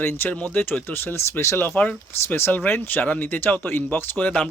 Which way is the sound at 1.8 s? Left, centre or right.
Left.